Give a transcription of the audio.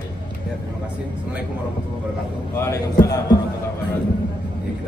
Ya, terima kasih. Assalamualaikum warahmatullahi wabarakatuh. Waalaikumsalam warahmatullahi wabarakatuh. Ya, kita